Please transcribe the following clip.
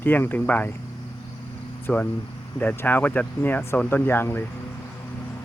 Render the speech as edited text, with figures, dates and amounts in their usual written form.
เที่ยงถึงบ่าย ส่วนแดดเช้าก็จะเนี่ยโซนต้นยางเลย